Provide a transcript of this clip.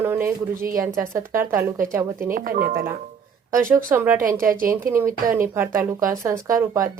सोनवणे गुरुजी यांचा सत्कार तालुक्याच्या वतीने करण्यात आला. अशोक सम्राट यांच्या जयंतीनिमित्त निफाड तालुका संस्कार उपाध्याय.